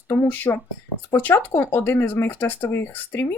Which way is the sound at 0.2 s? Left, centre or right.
Left.